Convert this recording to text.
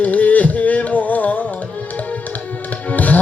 মন।